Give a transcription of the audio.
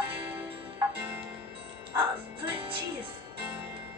あ、それチーです。